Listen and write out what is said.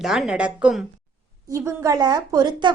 தான் நடக்கும். இவங்களை பொறுத்த.